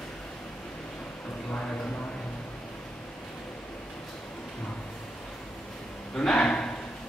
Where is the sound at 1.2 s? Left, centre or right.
Left.